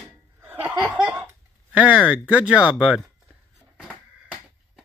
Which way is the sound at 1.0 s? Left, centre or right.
Right.